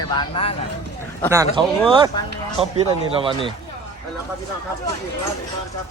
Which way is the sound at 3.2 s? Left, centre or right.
Centre.